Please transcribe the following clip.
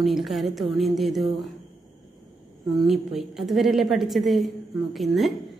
തോണിയിൽ കയറി തോണി എന്ത് ചെയ്തു? മുങ്ങിപ്പോയി. അതുവരെയല്ലേ പഠിച്ചത്? നമുക്കിന്ന്